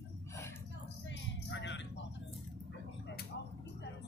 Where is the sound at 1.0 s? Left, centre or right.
Left.